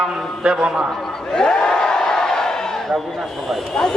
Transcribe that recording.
দেব না। রাজি না সবাই?